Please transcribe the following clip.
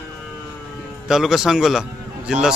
तालुका सांगोला, जिल्हा.